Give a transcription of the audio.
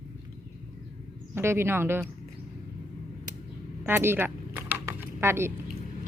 มาเด้อพี่น้องเด้อ ปาดอีกละ ปาดอีก